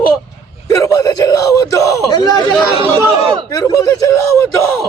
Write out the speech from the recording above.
తిరుపతి జిల్లా వద్దు, తిరుపతి జిల్లా వద్దు.